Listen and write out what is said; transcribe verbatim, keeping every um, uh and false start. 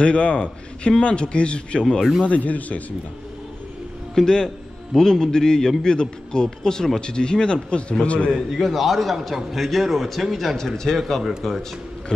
저희가 힘만 좋게 해주십시오 하면 얼마든지 해드릴 수가 있습니다. 근데 모든 분들이 연비에도 그 포커스를 맞추지 힘에다는 포커스 덜 맞추거든요. 그러면 이건 아래 장치하고 별개로 전기장치를 제어값을 그.